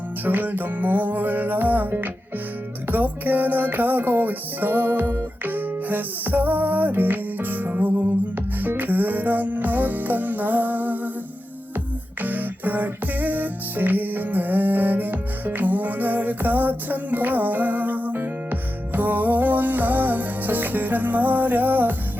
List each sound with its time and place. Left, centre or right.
0.3 s music: right
12.2 s music: right